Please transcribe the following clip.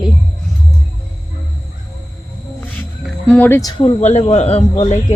মরিচ ফুল বলে বলে।